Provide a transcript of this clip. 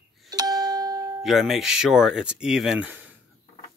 You got to make sure it's even.